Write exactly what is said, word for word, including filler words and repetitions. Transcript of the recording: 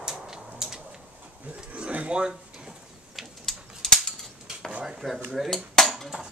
Same one. All right, trappers ready?